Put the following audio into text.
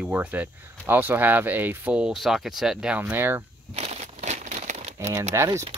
Worth it. I also have a full socket set down there, and that is